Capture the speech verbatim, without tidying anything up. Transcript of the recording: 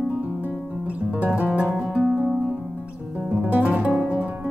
(no speech)